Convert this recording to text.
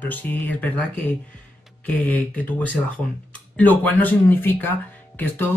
Pero sí es verdad que tuvo ese bajón. Lo cual no significa que esto.